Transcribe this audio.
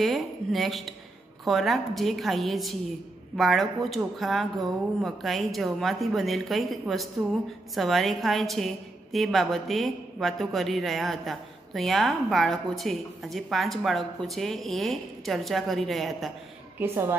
Next, ખોરાક જે ખાઈએ છીએ. બાળકો ચોખા, ઘઉં, મકાઈ, જવમાંથી બનેલ કઈ વસ્તુ સવારે ખાય છે તે બાબતે વાતો કરી રહ્યા હતા. તો અહીંયા બાળકો છે, આજે 5 બાળકો છે એ ચર્ચા કરી રહ્યા હતા કે સવારે.